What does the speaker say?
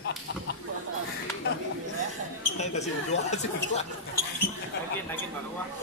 Lagi baru ah.